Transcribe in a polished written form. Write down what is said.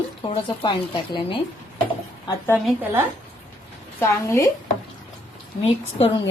थोडंसं पाणी टाकलं मी. आता मी त्याला चांगली मिक्स करून.